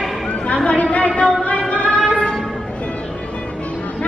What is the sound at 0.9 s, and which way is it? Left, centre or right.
Music, left.